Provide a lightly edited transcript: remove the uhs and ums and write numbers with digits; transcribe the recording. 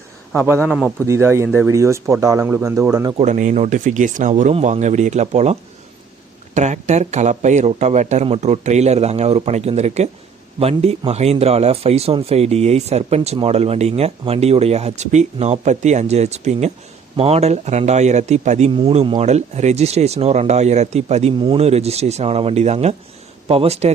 அப்போ தான் நம்ம புதிதாக எந்த வீடியோஸ் போட்டாலும் உங்களுக்கு வந்து உடனுக்குடனே நோட்டிஃபிகேஷனாக வரும். வாங்க வீடியோக்குள்ள போகலாம். டிராக்டர், கலப்பை, ரொட்டாவேட்டர் மற்றும் ட்ரெய்லர் தாங்க விற்பனைக்கு வந்திருக்கு. வண்டி மஹேந்திராவில் 575 DI Sarpanch model வண்டிங்க. வண்டியுடைய HP 45 ஹெச்பிங்க. Model 2013 model. ரெஜிஸ்ட்ரேஷனும் 2013 ரெஜிஸ்ட்ரேஷன் ஆன வண்டி தாங்க. Power.